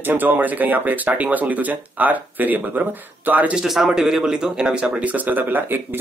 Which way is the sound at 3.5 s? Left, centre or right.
Centre.